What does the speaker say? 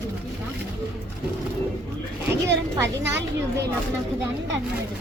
Maggi വെറും 14 രൂപയുള്ളൂ. അപ്പോൾ നമുക്ക് രണ്ടെണ്ണം എടുക്കാം.